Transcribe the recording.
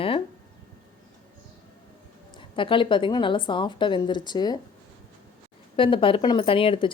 தக்காளி பார்த்திங்கன்னா நல்லா சாஃப்டாக வெந்துருச்சு. இப்போ இந்த பருப்பை நம்ம தனியாக எடுத்து.